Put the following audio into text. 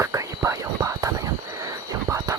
Kakaiba yung bata na yun. Yung bata.